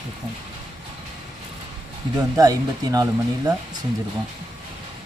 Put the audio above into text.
இருக்கும். இது வந்து 54 மணியில் செஞ்சுருக்கோம்.